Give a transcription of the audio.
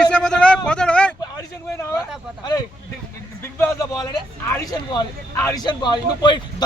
పోతాడు, పోతాడు. ఆడిషన్ పోయినావా? అరే, బిగ్ బాస్ లో పోవాలంటే ఆడిషన్ పోవాలి, ఆడిషన్ పోవాలి. నువ్వు పోయి.